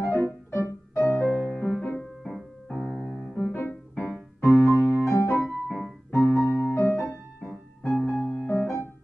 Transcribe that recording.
(no speech)